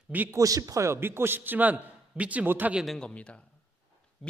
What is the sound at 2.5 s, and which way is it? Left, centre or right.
Speech, right.